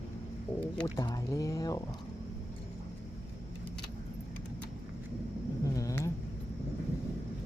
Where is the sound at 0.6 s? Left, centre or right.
Centre.